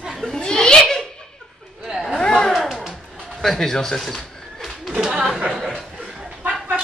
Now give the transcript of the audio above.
Les gens, ça c'est.